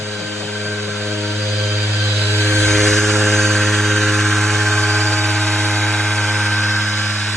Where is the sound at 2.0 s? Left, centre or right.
Right.